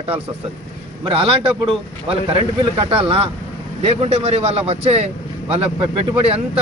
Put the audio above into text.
కట్టాల్సి వస్తుంది. మరి అలాంటప్పుడు వాళ్ళు కరెంటు బిల్లు కట్టాలనా, లేకుంటే మరి వాళ్ళ వచ్చే వాళ్ళ పెట్టుబడి అంతా.